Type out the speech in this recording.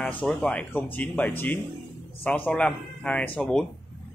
Số điện thoại 0979 665 264.